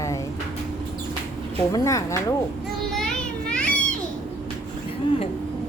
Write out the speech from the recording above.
ໂຫ ມັນໜັກນະລູກ.